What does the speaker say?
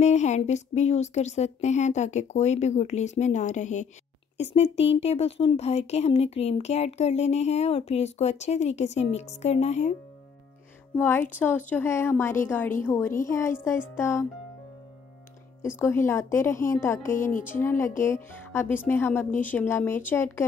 में हैंड विस्क भी यूज़ कर सकते हैं ताकि कोई भी गुठली इसमें ना रहे। इसमें 3 टेबलस्पून भर के हमने क्रीम के ऐड कर लेने हैं और फिर इसको अच्छे तरीके से मिक्स करना है। वाइट सॉस जो है हमारी गाढ़ी हो रही है आहिस्ता आहिस्ता। इसको हिलाते रहें ताकि ये नीचे ना लगे। अब इसमें हम अपनी शिमला मिर्च ऐड कर।